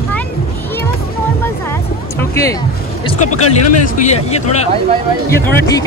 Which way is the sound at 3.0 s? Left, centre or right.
Left.